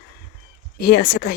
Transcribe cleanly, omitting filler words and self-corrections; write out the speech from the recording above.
हे असं काही.